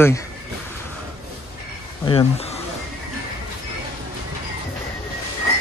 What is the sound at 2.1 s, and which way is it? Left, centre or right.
Speech, centre.